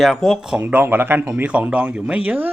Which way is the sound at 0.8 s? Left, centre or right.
Right.